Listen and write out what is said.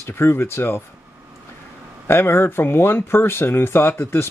To prove itself. I haven't heard from one person who thought that this